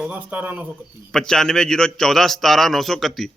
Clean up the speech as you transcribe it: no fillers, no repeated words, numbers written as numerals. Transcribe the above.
14 17 931۔ 9501417931۔